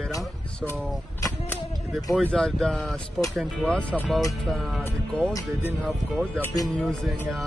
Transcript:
So the boys had spoken to us about the goals. They didn't have goals. They've been using